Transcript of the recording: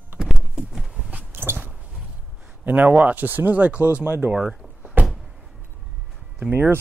And now watch, as soon as I close my door, the mirrors